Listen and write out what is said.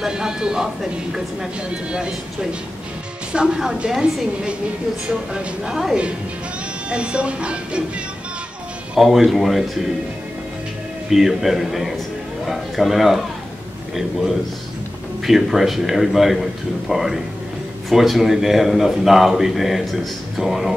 But not too often because my parents are very strict. Somehow dancing made me feel so alive and so happy. Always wanted to be a better dancer. Coming up, it was peer pressure. Everybody went to the party. Fortunately, they had enough novelty dances going on.